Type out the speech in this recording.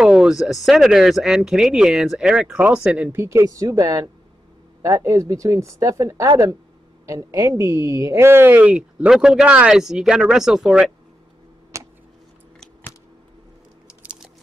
Senators and Canadiens, Erik Karlsson and PK Subban. That is between Stefan Adam and Andy. Hey, local guys, you got to wrestle for it.